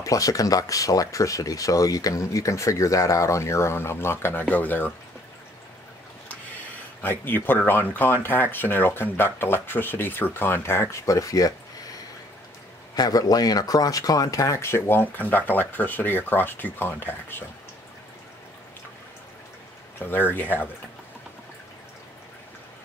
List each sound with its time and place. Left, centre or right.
0.0 s speech: left
7.0 s speech: left
12.9 s speech: left
20.0 s speech: left